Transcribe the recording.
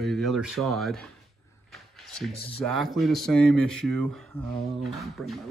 The other side, it's exactly the same issue. Bring my